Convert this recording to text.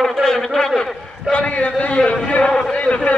25. Kan hij in 441.